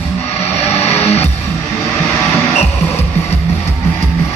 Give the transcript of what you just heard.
(no speech)